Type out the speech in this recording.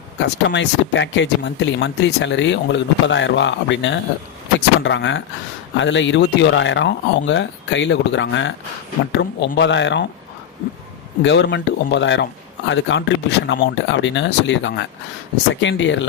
Customised package monthly salary உங்களுக்கு 30,000 ரூபா அப்படின்னு ஃபிக்ஸ் பண்ணுறாங்க. அதில் 21,000 அவங்க கையில் கொடுக்குறாங்க மற்றும் 9,000 கவர்மெண்ட், 9,000 அது கான்ட்ரிபியூஷன் அமௌண்ட் அப்படின்னு சொல்லியிருக்காங்க. செகண்ட் இயரில்.